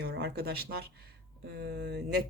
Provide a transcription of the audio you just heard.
Arkadaşlar. Net.